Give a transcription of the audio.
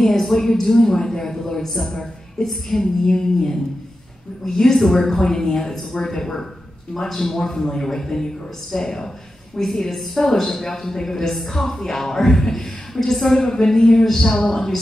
Is what you're doing right there at the Lord's Supper, it's communion. We use the word koinonia, it's a word that we're much more familiar with than Eucharisteo. We see it as fellowship. We often think of it as coffee hour, which is sort of a veneer, shallow understanding.